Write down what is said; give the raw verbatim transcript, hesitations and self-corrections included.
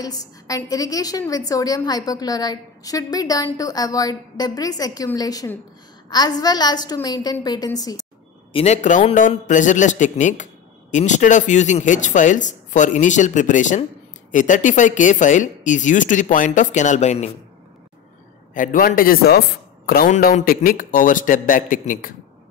And irrigation with sodium hypochlorite should be done to avoid debris accumulation as well as to maintain patency. In a crown down pressureless technique, instead of using H files for initial preparation, a thirty-five K file is used to the point of canal binding. Advantages of crown down technique over step back technique.